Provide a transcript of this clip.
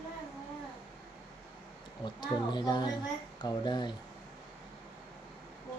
อดทนให้ได้ เกาได้